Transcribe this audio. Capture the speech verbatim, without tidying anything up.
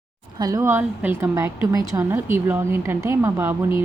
Hello all, welcome back to my channel. ఈ vlog ఏంటంటే మా బాబు నేను.